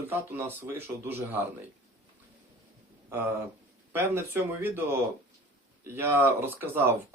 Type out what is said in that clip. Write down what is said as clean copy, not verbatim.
Результат у нас вийшов дуже гарний. Певне, в цьому відео я розказав.